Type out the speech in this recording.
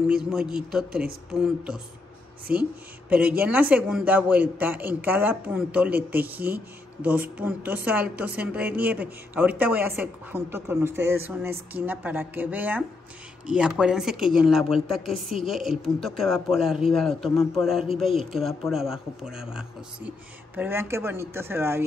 Mismo hoyito tres puntos, ¿sí? Pero ya en la segunda vuelta, en cada punto le tejí dos puntos altos en relieve. Ahorita voy a hacer junto con ustedes una esquina para que vean. Y acuérdense que ya en la vuelta que sigue, el punto que va por arriba lo toman por arriba y el que va por abajo por abajo, ¿sí? Pero vean qué bonito se va.